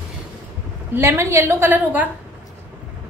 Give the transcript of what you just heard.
Lemon yellow colour होगा।